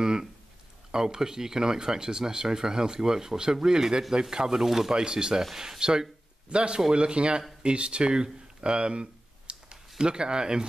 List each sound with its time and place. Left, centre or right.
0.0 s a sound: right
0.9 s speech: right
4.6 s speech: centre
4.9 s speech: right
6.5 s speech: right
9.5 s a sound: right
9.9 s speech: right